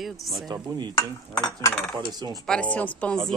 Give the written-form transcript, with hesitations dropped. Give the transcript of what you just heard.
Mas tá bonito, hein? Aí tem, ó, apareceu uns Apareceu uns pãozinhos.